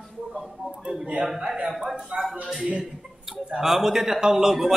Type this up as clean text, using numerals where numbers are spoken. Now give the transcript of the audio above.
មួយទៀតទាក់ទង logo។